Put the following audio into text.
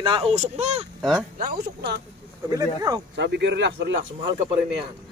Nausok na. Ha? Nausok na. Pabilin ikaw. Sabi ko relax, relax. Mahal ka pa rin yan.